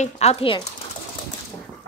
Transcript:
Out here.